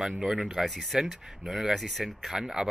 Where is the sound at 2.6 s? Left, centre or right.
Right.